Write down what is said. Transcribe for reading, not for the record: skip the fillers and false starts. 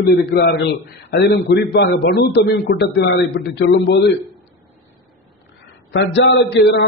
சொல்லியிருக்கிறார்கள். அதிலும் குறிப்பாக பனு தமீம் கூட்டத்தினரை பற்றி சொல்லும் போது தஜ்ஜாலுக்கு எதிரான